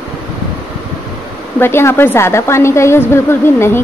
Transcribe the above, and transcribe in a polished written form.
But यहाँ पर ज़्यादा पानी का यूज़ बिल्कुल भी नहीं।